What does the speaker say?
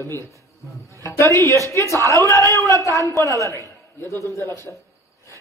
कमी आहेत. तरी एसटी चालवणारा एवढा ताण कोणाला नाही. येतो तुमच्या लक्षात?